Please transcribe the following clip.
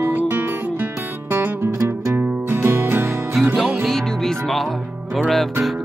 You don't need to be smart or have